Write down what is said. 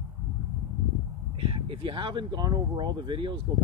If you haven't gone over all the videos, go